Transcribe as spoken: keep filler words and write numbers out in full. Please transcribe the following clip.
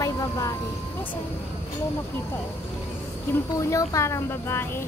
May babae. Nasaan? Wala makita eh. Yung puno parang babae.